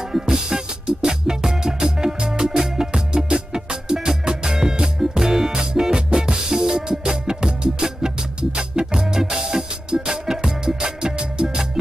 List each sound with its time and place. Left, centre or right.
0.1 s music: centre